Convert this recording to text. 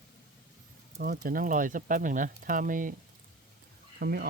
ก็จะนั่งรออีกสักแป๊บหนึ่งนะ ถ้าไม่อ